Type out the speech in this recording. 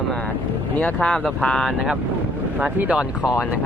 มานี่ก็ข้ามสะพานนะครับ มาที่ดอนคอนนะครับ